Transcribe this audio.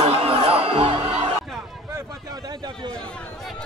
Poi facciamo interview.